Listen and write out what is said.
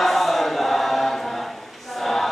Kasalanan.